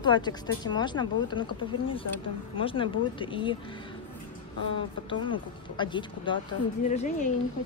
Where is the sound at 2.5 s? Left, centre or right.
Centre.